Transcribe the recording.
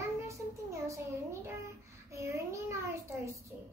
I know something else. I only know those two.